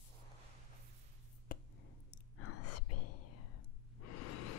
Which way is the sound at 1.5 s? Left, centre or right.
Left.